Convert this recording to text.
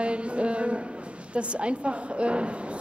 Weil das einfach.